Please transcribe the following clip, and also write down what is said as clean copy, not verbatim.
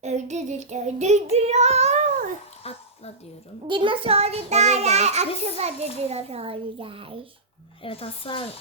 Öldü, öldü, diyor. Atla diyorum. Dinozorlar Nereye geldik biz? Açılmadı dinozorlar. Evet, aslan.